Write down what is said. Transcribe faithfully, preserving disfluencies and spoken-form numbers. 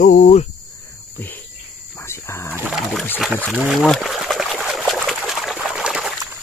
Wih, masih ada, mau dibersihkan semua.